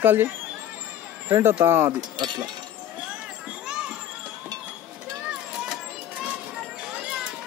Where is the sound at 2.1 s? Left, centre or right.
Right.